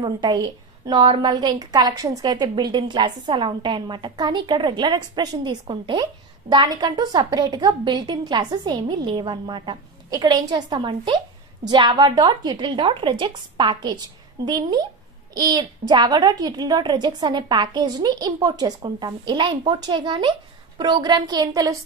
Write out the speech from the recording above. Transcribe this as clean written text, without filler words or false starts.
ఉంటాయి. నార్మల్గా ఇంకా కలెక్షన్స్కి అయితే built in classes అలా ఉంటాయి అన్నమాట. కానీ ఇక్కడ రెగ్యులర్ ఎక్స్ప్రెషన్ తీసుకుంటే దానికంటూ సపరేట్గా built in classes ఏమీ లేవన్నమాట. ఇక్కడ ఏం చేస్తామంటే java.util.regex package, దీన్ని ఈ java.util.regex అనే ప్యాకేజ్ని ఇంపోర్ట్ చేసుకుంటాం. ఇలా ఇంపోర్ట్ చేయగానే ప్రోగ్రామ్కి ఏం తెలుస్తుంది?